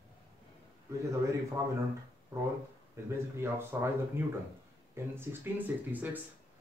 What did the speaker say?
Which is a very prominent role, is basically of Sir Isaac Newton. In 1666,